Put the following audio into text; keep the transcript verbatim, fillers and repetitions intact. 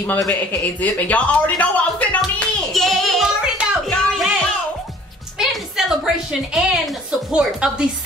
Mama Bear, A K A Dip, and y'all already know what I'm sitting on the end. Yeah. You already know. You already know. In celebration and support of the